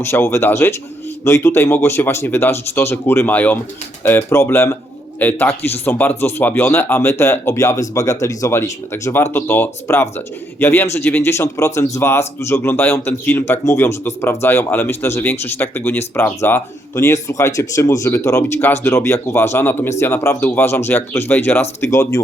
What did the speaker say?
Musiało wydarzyć. No i tutaj mogło się właśnie wydarzyć to, że kury mają problem taki, że są bardzo osłabione, a my te objawy zbagatelizowaliśmy. Także warto to sprawdzać. Ja wiem, że 90% z Was, którzy oglądają ten film, tak mówią, że to sprawdzają, ale myślę, że większość tak tego nie sprawdza. To nie jest, słuchajcie, przymus, żeby to robić, każdy robi, jak uważa, natomiast ja naprawdę uważam, że jak ktoś wejdzie raz w tygodniu